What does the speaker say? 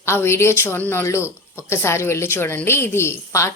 ఆ వీడియో చూడనోళ్ళు ఒక్కసారి వెళ్ళి చూడండి. ఇది పార్ట్